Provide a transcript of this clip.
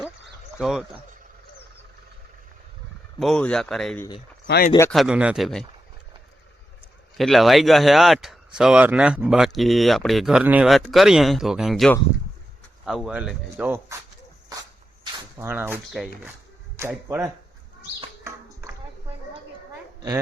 જોતા બહુ ઝાકર આવી છે, કઈ દેખાતું નથી ભાઈ. કેટલા વાગ્યા છે? 8 સવારના. બાકી આપણી ઘરની વાત કરીએ તો કંઈક જો આવું હાલે છે. જો ભાણા ઉટકાય છે, ટાઈટ પડે.